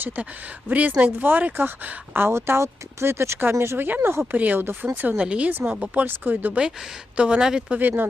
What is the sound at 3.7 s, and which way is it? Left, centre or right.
Speech, right.